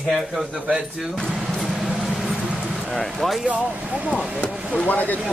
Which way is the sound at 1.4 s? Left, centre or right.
Centre.